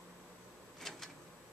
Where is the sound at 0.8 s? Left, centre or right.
Centre.